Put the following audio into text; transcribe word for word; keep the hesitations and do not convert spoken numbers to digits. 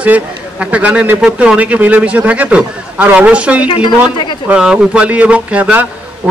একটা গানের নেপথ্যে অনেকে মিলেমিশে থাকে তো। আর অবশ্যই ইমন, উপালি এবং খেদা।